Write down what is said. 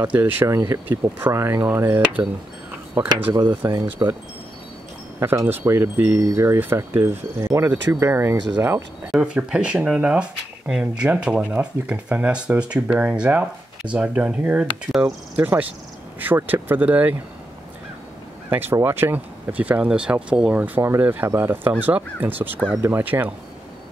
Out there showing you people prying on it and all kinds of other things, but I found this way to be very effective. And one of the two bearings is out. So if you're patient enough and gentle enough, you can finesse those two bearings out, as I've done here. So there's my short tip for the day. Thanks for watching. If you found this helpful or informative, how about a thumbs up and subscribe to my channel.